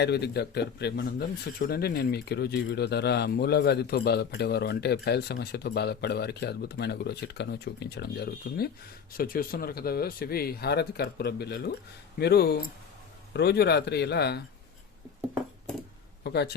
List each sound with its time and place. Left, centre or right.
0.0 s speech: left
16.2 s speech: left